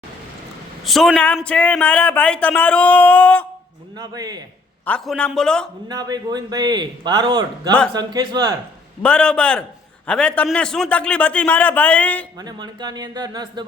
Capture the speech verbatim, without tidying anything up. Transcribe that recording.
શું નામ છે મારા ભાઈ તમારું? મુન્નાભાઈ. આખું નામ બોલો. મુન્નાભાઈ ગોવિંદભાઈ બારોટ, ગામ બ- શંખેશ્વર. બરોબર. હવે તમને શું તકલીફ હતી મારા ભાઈ? મને મણકાની અંદર નસ.